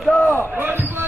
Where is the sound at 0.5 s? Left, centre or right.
Right.